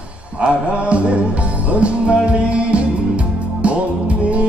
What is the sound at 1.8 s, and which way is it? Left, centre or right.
Music, right.